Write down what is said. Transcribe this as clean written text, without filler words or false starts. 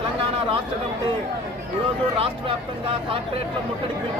తెలంగాణ రాష్ట్ర కమిటీ ఈరోజు రాష్ట్ర వ్యాప్తంగా కలెక్టరేట్లో ముట్టడికి పిలుపు.